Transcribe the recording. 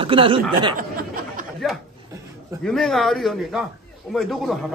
くなるんで。じゃあ夢があるようにな。お前どこの墓？